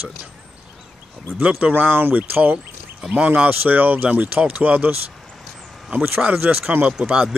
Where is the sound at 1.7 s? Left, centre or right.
Right.